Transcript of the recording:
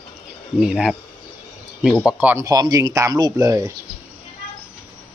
นี่นะครับ มีอุปกรณ์พร้อมยิงตามรูปเลย